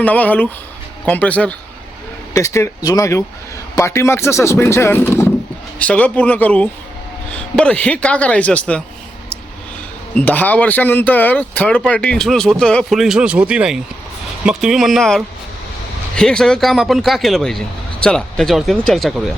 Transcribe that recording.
नवा घालू, compressor tested जुना घेऊ, पाठीमागचं सस्पेन्शन सगळं पूर्ण करू. बरं, हे का करायचं असतं? 10 वर्षानंतर third party insurance होतं, फुल इन्शुरन्स होती नाही. मग तुम्ही म्हणणार, हे सगळं काम आपण का केलं पाहिजे? चला, त्याच्यावरती आता चर्चा करूया.